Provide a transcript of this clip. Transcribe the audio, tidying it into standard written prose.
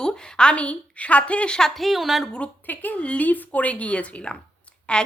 আমি সাথে সাথেই ওনার গ্রুপ থেকে লিভ করে গিয়েছিলাম।